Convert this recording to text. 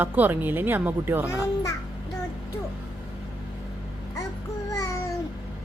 അക്കു ഉറങ്ങിയില്ല, ഇനി അമ്മ കുട്ടി ഉറങ്ങണം.